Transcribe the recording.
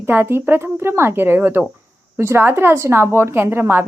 વિદ્યાર્થી પ્રથમ ક્રમાંકે રહ્યો હતો. ગુજરાત રાજ્યના બોર્ડ કેન્દ્રમાં.